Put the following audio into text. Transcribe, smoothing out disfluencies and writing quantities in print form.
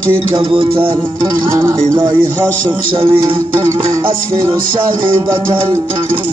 کبوتر، الهی عاشق شوی از فیروز شوی بتر.